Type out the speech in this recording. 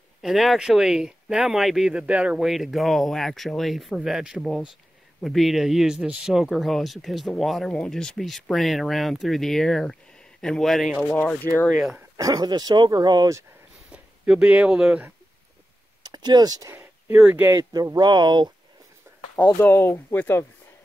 And actually, that might be the better way to go, actually, for vegetables, would be to use this soaker hose, because the water won't just be spraying around through the air and wetting a large area. With a soaker hose, you'll be able to just irrigate the row, although with a